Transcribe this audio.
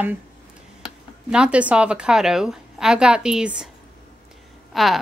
Not this avocado. I've got these.